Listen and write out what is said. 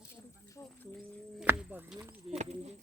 To Baguio, di Benguet.